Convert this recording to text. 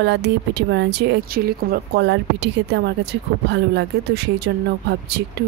কলা দিয়ে পিঠে বানাচ্ছি। অ্যাকচুয়ালি কলার পিঠে খেতে আমার কাছে খুব ভালো লাগে, তো সেই জন্য ভাবছি একটু।